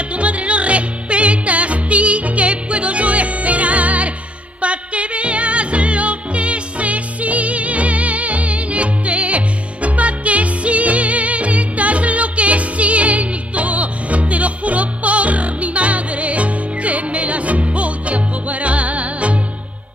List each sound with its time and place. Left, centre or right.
0.1 s music: right